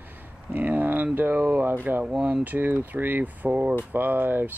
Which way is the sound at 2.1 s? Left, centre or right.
Right.